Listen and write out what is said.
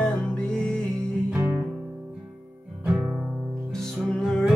Be to swim the